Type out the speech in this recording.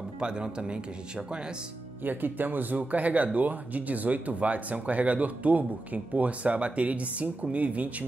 O padrão também que a gente já conhece. E aqui temos o carregador de 18 watts, é um carregador turbo que empurra essa bateria de 5020